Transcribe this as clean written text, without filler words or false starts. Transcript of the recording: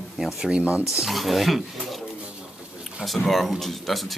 3 months, really. That's a guard who just, that's a